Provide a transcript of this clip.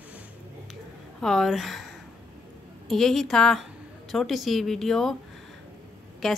और यही था छोटी सी वीडियो।